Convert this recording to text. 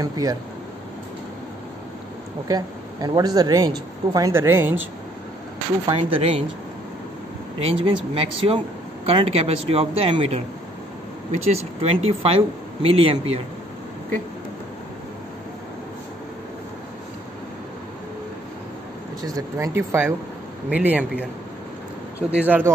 Ampere. Okay, and what is the range? To find the range, range means maximum current capacity of the ammeter, which is 25 milliampere. Okay, which is the 25 milliampere. So these are the